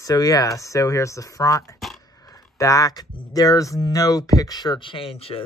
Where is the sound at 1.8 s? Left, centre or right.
Centre.